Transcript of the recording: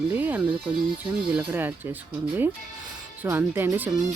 And కొంచెం జీలకర్ర add చేసుకోండి. సో అంతే అండి.